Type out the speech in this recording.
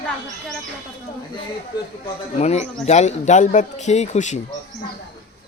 ডাল ভাত খেয়ে রাখলে কত। মানে ডাল ডাল ভাত খেয়েই খুশি।